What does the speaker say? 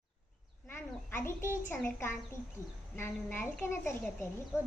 ನಾನು ಅದಿತಿ ಚಂದ್ರಕಾಂತ್ ತಿಕ್ಕಿ. ನಾನು 4ನೇ ತರಗತಿಯಲ್ಲಿ.